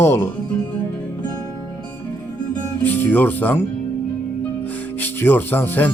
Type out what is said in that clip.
İstiyorsan sen.